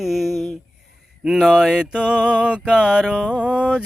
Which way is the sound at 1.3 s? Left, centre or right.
Centre.